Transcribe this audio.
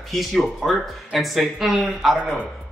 Piece you apart and say, I don't know.